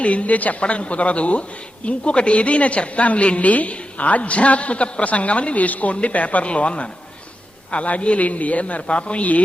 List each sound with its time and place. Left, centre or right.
0.0 s a woman's voice: left